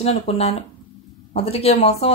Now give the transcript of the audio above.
అనుకున్నాను. మొదటికే మోసం.